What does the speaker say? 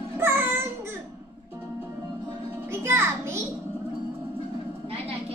Bang! Good job, me. Nine.